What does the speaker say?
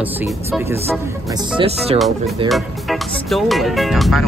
Seats because my sister over there stole it. Now, by the